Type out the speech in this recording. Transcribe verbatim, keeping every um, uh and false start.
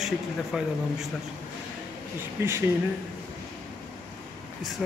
Şekilde faydalanmışlar. Hiçbir şeyini israf.